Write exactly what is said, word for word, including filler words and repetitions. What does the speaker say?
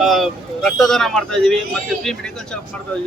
ರಕ್ತದಾನ ಮಾಡ್ತಾ ಇದೀವಿ ಮತ್ತು free medical checkup ಮಾಡ್ತಾ ಇದೀವಿ.